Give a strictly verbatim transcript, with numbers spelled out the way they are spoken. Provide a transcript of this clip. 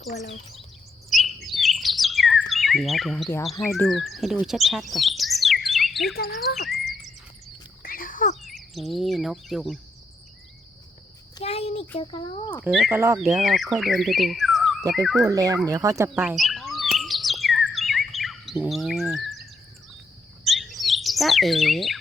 กลัวเรา เดี๋ยวเดี๋ยวเดี๋ยวให้ดูให้ดูชัดๆจ้ะ เฮ้ยกระรอก กระรอก นี่นกยุง ยายยูนิคเจอกระรอก เออก็ลอกเดี๋ยวเราค่อยเดินไปดูอย่าไปพูดแรงเดี๋ยวเขาจะไป นี่ จ้าเอ๋